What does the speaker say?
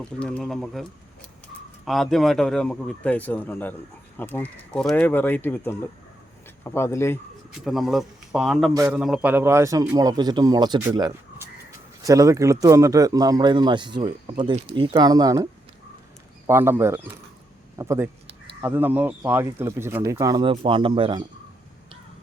ഗ്രൂപ്പിൽ നിന്ന് നമുക്ക് ആദ്യമായിട്ട് അവർ നമുക്ക് വിത്ത് അയച്ചു തന്നിട്ടുണ്ടായിരുന്നു. അപ്പം കുറേ വെറൈറ്റി വിത്തുണ്ട്. അപ്പോൾ അതിൽ ഇപ്പം നമ്മൾ പാണ്ടം പയർ നമ്മൾ പല പ്രാവശ്യം മുളപ്പിച്ചിട്ടും മുളച്ചിട്ടില്ലായിരുന്നു. ചിലത് കിളുത്ത് വന്നിട്ട് നമ്മുടെ ഇത് നശിച്ചു പോയി. അപ്പം ദേ ഈ കാണുന്നതാണ് പാണ്ടം പയർ. അപ്പോൾ ദേ അത് നമ്മൾ പാകി കിളിപ്പിച്ചിട്ടുണ്ട്. ഈ കാണുന്നത് പാണ്ടം പയറാണ്.